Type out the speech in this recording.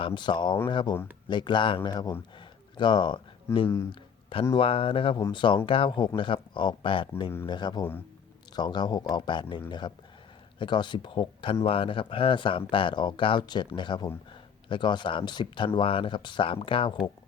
32 นะครับผมเลขล่างนะครับผม ก็1ธันวานะครับผม296นะครับออก 81 นะครับผม296 ออก 81 นะครับ แล้วก็ 16ธันวานะครับ538 ออก 97 นะครับผมแล้วก็ 30ธันวานะครับ396